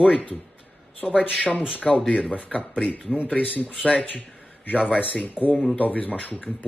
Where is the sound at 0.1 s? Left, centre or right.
Left.